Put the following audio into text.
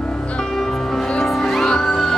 1, 2, 3.